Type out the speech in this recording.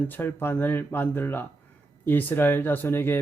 철판을 만들라. 이스라엘 자손에게.